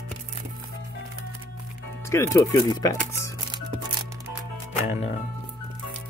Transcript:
Let's get into a few of these packs. And